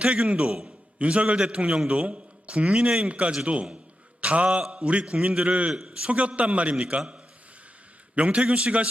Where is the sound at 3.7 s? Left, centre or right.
Right.